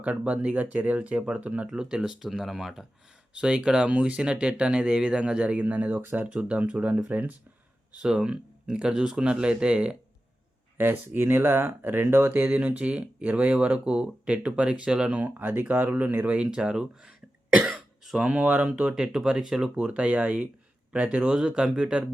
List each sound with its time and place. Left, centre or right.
0.0 s speech: right
1.6 s speech: centre
3.3 s speech: centre
6.0 s speech: right
6.2 s speech: right
10.8 s speech: right
12.5 s speech: right
15.1 s speech: right; by 18.2 s centre
18.2 s speech: right
19.7 s speech: centre